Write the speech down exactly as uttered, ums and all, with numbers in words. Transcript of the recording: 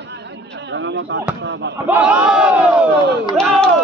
Rangama ka·chaka.